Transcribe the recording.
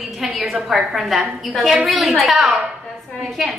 10 years apart from them. You can't really tell. It. That's right. You can't.